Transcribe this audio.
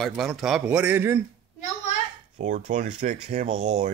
White vinyl top. And what engine? You know what? 426 Himalayan.